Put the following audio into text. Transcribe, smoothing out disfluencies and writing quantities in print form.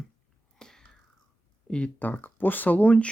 І так, по салончику.